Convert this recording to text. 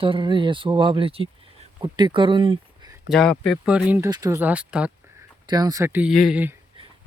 तर हे सोबाबळीची कुट्टी करून ज्या पेपर इंडस्ट्रीज असतात त्यांसाठी हे.